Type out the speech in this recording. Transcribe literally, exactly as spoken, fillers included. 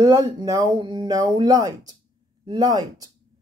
No, no, light, light.